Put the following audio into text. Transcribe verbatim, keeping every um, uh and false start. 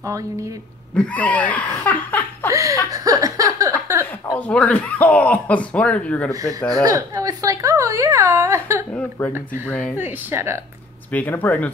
All you needed. Don't worry. I was wondering if, oh, I was wondering if you were gonna pick that up. I was like, oh yeah. Yeah, pregnancy brain. Shut up. Speaking of pregnancy.